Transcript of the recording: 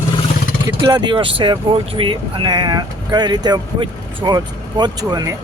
કેટલા દિવસ છે પહોંચવી અને કઈ રીતે પહોંચવું અમે.